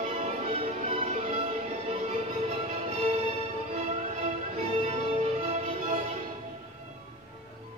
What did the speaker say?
(no speech)